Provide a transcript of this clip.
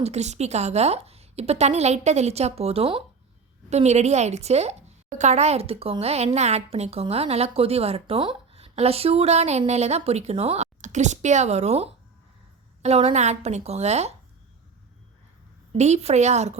கொஞ்சம் கிறிஸ்பிக்காக. இப்போ தண்ணி லைட்டாக தெளித்தா போதும். இப்போ ரெடி ஆகிடுச்சு. கடாய் எடுத்துக்கோங்க, எண்ணெய் ஆட் பண்ணிக்கோங்க. நல்லா கொதி வரட்டும். நல்லா சூடான எண்ணெயில் தான் பொரிக்கணும், கிறிஸ்பியாக வரும். நல்லா ஒன்று ஆட் பண்ணிக்கோங்க. டீப் ஃப்ரையாக இருக்கும்.